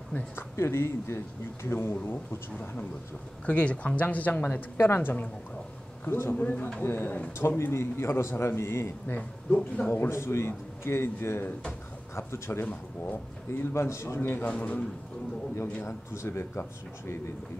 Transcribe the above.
네. 특별히 이제 육회용으로 도축을 하는 거죠. 그게 이제 광장시장만의 특별한 점인 건가요? 그렇죠. 그리고 이제 서민이 여러 사람이 네. 먹을 수 있게 이제 값도 저렴하고 일반 시중에 가면은 여기 한 두세 배 값을 줘야 되니까.